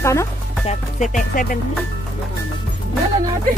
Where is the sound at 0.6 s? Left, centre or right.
Left.